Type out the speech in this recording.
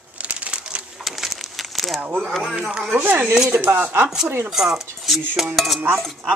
Yeah, I want to know how much we're gonna need about. I'm putting about. You showing how much?